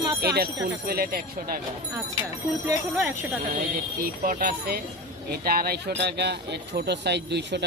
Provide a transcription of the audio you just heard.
এটা full plate 100 টাকা। আচ্ছা, ফুল প্লেট হলো 100 টাকা। এই যে টিপট আছে, এটা 250 টাকা, এর ছোট সাইজ 200 টাকা।